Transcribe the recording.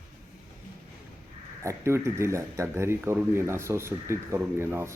Activity दिल्या त्या घरी करून घेणं असो, सुट्टीत करून घेणं असो.